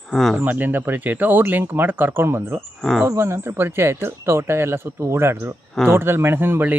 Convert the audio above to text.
ಅಲ್ಲಿ ಮೊದಲಿಂದ ಪರಿಚಯ ಇತ್ತು. ಅವ್ರು ಲಿಂಕ್ ಮಾಡಿ ಕರ್ಕೊಂಡು ಬಂದರು. ಅವ್ರು ಬಂದ ನಂತರ ಪರಿಚಯ ಆಯಿತು. ತೋಟ ಎಲ್ಲ ಸುತ್ತ ಓಡಾಡಿದ್ರು. ತೋಟದಲ್ಲಿ ಮೆಣಸಿನ ಬಳ್ಳಿ.